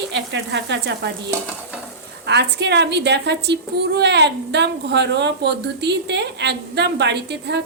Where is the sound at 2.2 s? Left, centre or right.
Right.